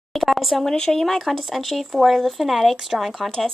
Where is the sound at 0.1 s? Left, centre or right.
Centre.